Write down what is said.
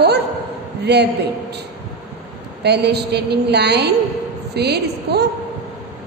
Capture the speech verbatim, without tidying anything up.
For rabbit. पहले standing line, फिर इसको।